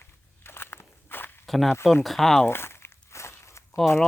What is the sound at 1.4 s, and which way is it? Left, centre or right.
Speech, centre.